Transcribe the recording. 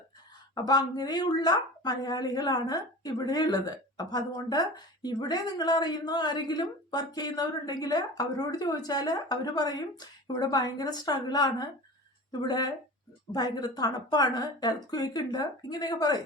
അപ്പൊ അങ്ങനെയുള്ള മലയാളികളാണ് ഇവിടെയുള്ളത്. അപ്പൊ അതുകൊണ്ട് ഇവിടെ നിങ്ങൾ അറിയുന്ന ആരെങ്കിലും വർക്ക് ചെയ്യുന്നവരുണ്ടെങ്കിൽ അവരോട് ചോദിച്ചാൽ അവർ പറയും ഇവിടെ ഭയങ്കര സ്ട്രഗിളാണ്, ഇവിടെ ഭയങ്കര തണുപ്പാണ്, എർത്ത് ക്വേക്ക് ഉണ്ട്, ഇങ്ങനെയൊക്കെ പറയും.